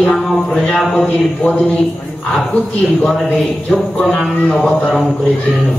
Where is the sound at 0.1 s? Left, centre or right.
Centre.